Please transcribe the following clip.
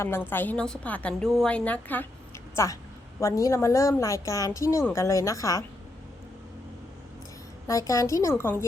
ำลังใจให้น้องสุภากันด้วยนะคะจ้ะวันนี้เรามาเริ่มรายการที่ 1 กันเลยนะคะ รายการที่ 1 ของเ